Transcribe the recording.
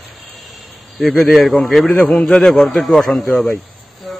একে দিয়ে এরকম এবারে ফোন দিয়ে ঘর তো একটু অশান্তি হয় ভাই।